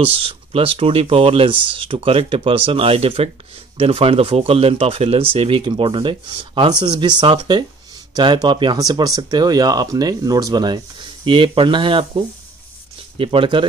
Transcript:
Plus 2D power lens to correct a person eye defect, then find the focal length of a lens, ये भी एक important है। Answers भी साथ है, चाहे तो आप यहाँ से पढ़ सकते हो या अपने नोट्स बनाएं। ये पढ़ना है आपको, ये पढ़कर।